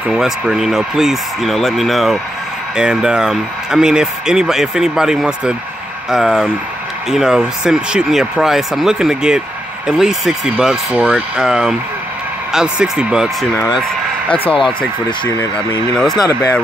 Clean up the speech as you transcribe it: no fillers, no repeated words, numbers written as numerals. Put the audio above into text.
Wespern, you know, please, you know, let me know. And I mean, if anybody wants to, you know, shoot me a price, I'm looking to get at least 60 bucks for it. 60 bucks, you know, that's all I'll take for this unit. I mean, you know, it's not a bad